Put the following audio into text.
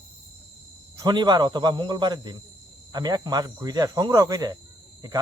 শনিবার অথবা মঙ্গলবারের দিন আমি এক মাস ঘুরে সংগ্রহ করে।